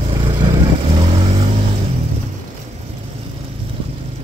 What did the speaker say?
(no speech)